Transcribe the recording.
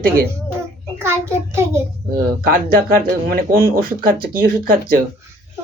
থেকে? কালকের থেকে। কার ডাক্তার, মানে কোন ওষুধ খাচ্ছ, কি ওষুধ খাচ্ছ?